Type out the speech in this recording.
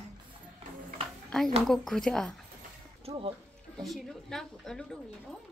Ai giống cô cứ thế à?